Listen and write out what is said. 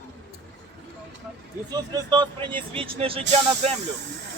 Ісус Христос приніс вічне життя на землю.